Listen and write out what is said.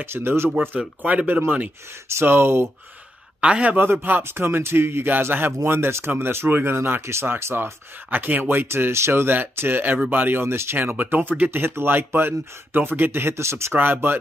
Those are worth quite a bit of money. So I have other pops coming to you guys. I have one that's coming that's really going to knock your socks off. I can't wait to show that to everybody on this channel. But don't forget to hit the like button. Don't forget to hit the subscribe button.